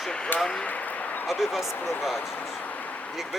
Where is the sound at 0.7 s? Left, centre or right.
Left.